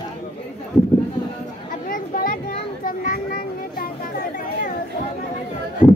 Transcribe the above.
अपने बड़ा ग्राम सब नान नान।